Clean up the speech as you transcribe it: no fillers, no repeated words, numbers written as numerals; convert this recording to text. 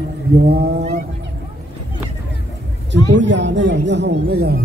Yuav tsis pub ya ne yom, nyob hoom ne yom.